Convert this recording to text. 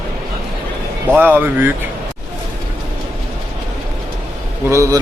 Bayağı bir büyük. Burada da